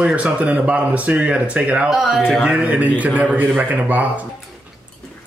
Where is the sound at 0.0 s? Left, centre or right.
Centre.